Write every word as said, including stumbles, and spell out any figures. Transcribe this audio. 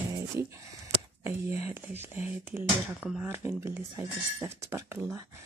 هادي هي هاد العجلة هادي اللي راكم عارفين باللي صعيبة بزاف تبارك الله.